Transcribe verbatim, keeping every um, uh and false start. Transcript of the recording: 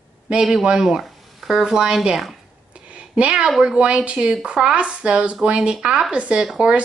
Maybe one more. Curved line down. Now we're going to cross those going the opposite horizontal.